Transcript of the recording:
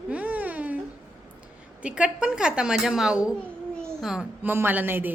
तिखट पण खाता माझ्या माऊ. हां, मम्माला नाही दे.